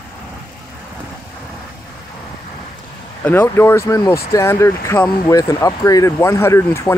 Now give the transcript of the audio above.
An Outdoorsman will standard come with an upgraded 120